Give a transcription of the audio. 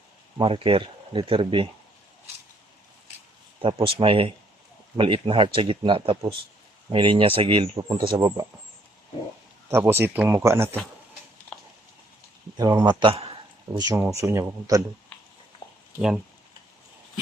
Marker, letter B. Tapos may maliit na heart sa gitna. Tapos may linya sa gilid papunta sa baba. Tapos itong mukha na to. Dalawang mata. Tapos yung uso niya papunta doon. Yan.